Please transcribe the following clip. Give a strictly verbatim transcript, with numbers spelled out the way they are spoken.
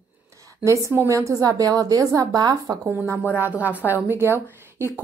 Nesse momento, Isabela desabafa com o namorado Rafael Miguel e